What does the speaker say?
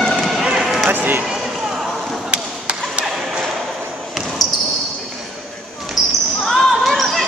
I see.